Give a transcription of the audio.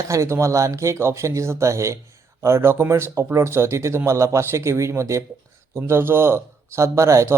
खाली तुम्हाला आणखी एक ऑप्शन दिसत आहे डॉक्युमेंट्स अपलोडचं. तिथे तुम्हाला 500 KBमध्ये तुमचा जो सातबारा आहे तो.